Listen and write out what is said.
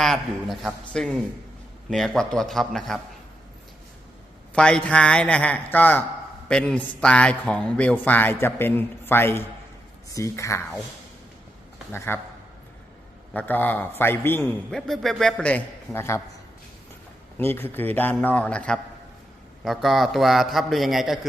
าดอยู่นะครับ ซึ่งเหนือกว่าตัวท็อปนะครับ ไฟท้ายนะฮะ ก็เป็นสไตล์ของ Vellfire จะเป็นไฟสีขาวนะครับ แล้วก็ไฟวิ่งเว็บเว็บเว็บเว็บเลยนะครับ นี่คือด้านนอกนะครับ แล้วก็ตัวท็อปดูยังไงก็คือ